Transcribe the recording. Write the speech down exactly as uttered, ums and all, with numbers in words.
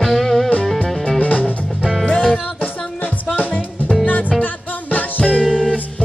Red of the sun that's falling, lines about for my shoes.